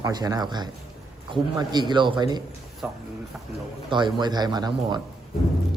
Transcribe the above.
เอาชนะกับใคร คุมมากี่กิโลไฟต์นี้ 2-3 โล ต่อยมวยไทยมาทั้งหมด